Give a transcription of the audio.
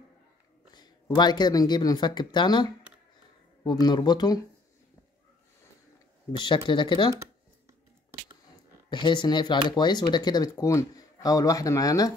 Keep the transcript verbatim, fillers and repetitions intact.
وبعد كده بنجيب المفك بتاعنا وبنربطه بالشكل ده كده بحيث ان يقفل عليه كويس. وده كده بتكون أول واحدة معانا.